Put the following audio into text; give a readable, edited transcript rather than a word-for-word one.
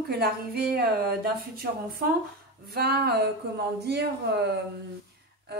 Que l'arrivée d'un futur enfant va, comment dire,